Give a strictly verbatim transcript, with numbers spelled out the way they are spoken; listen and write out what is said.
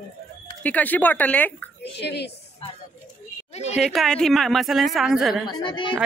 ही कशी बॉटल आहे? एकशे वीस. हे काय ती मसाले सांग जरा.